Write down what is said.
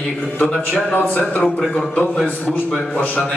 Їх до навчального центру прикордонної служби Ошане.